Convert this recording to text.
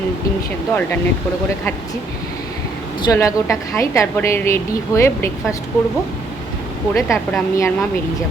ডিম সেদ্ধ অল্টারনেট করে করে খাচ্ছি। চলো আগে ওটা খাই, তারপরে রেডি হয়ে ব্রেকফাস্ট করব, করে তারপরে আমি আর মা বেরিয়ে যাব।